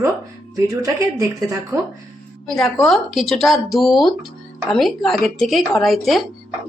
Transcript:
ভিডিওটাকে দেখতে থাকো। আমি দেখো কিছুটা দুধ আমি আগের থেকেই কড়াইতে।